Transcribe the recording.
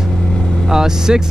6